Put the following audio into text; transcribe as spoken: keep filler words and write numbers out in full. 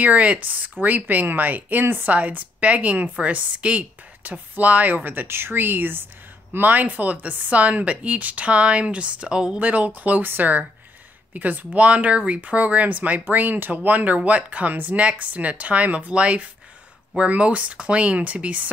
Spirit scraping my insides, begging for escape, to fly over the trees, mindful of the sun, but each time just a little closer. Because wander reprograms my brain to wonder what comes next in a time of life where most claim to be